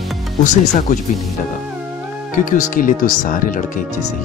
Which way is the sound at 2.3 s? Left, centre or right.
Left.